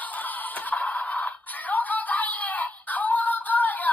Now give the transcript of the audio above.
クロコダイルコモドドラゴン。